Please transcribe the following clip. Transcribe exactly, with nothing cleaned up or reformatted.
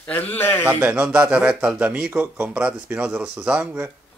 È lei! Vabbè, non date retta al D'Amico, comprate Spinoza Rosso Sangue.